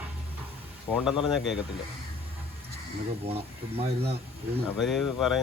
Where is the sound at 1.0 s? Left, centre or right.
Centre.